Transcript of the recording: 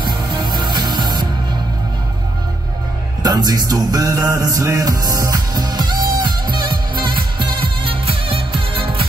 Dann siehst du Bilder des Lebens.